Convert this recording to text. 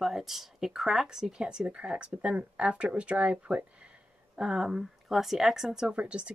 But it cracks. You can't see the cracks, but then after it was dry, I put glossy accents over it just to